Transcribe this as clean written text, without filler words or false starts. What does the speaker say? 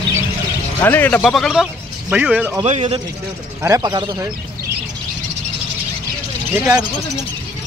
अरे ये डब्बा पकड़ दो भाई, ये अबे ये देख, अरे पकड़ दो सही। ये क्या है?